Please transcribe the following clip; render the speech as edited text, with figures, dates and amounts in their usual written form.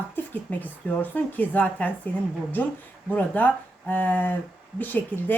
Aktif gitmek istiyorsun ki zaten senin burcun burada bir şekilde.